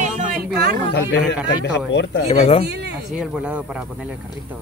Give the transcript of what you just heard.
Tal vez aporta. ¿Qué pasó? Así el volado para ponerle el carrito.